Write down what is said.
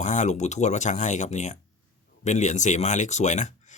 5หลวงปู่ทวดวัดช้างให้ครับนี่ฮะ เป็นเหรียญเสมาเล็กสวยนะ